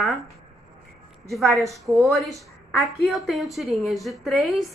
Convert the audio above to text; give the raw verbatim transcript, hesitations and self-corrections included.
De várias cores. Aqui eu tenho tirinhas de três.